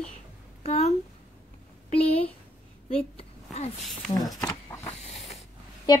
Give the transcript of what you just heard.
Come play with us.